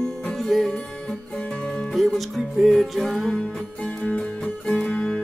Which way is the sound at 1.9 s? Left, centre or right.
Centre.